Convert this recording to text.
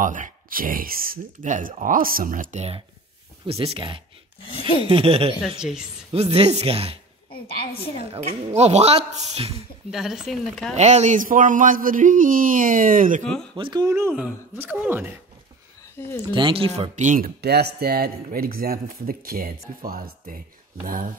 Father, Jace. That is awesome right there. Who's this guy? That's Jace. Who's this guy? What? Dada's in the car. Ellie is 4 months for the like, huh? What's going on? What's going on there? Thank you for being the best dad and great example for the kids. Happy Father's Day. Love.